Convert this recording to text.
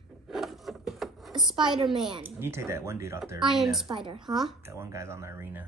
A Spider-Man. You take that one dude off the arena. Iron Spider, huh? That one guy's on the arena.